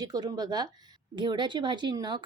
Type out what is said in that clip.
करून बघा. घेवड्याची भाजी न.